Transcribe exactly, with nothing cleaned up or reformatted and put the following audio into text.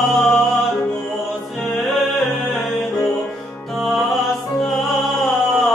Zeno.